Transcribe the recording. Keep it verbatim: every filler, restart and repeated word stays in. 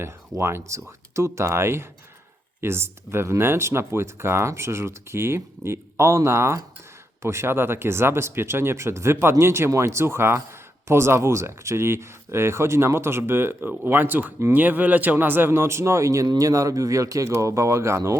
Łańcuch. Tutaj jest wewnętrzna płytka przerzutki i ona posiada takie zabezpieczenie przed wypadnięciem łańcucha poza wózek, czyli chodzi nam o to, żeby łańcuch nie wyleciał na zewnątrz, no i nie, nie narobił wielkiego bałaganu.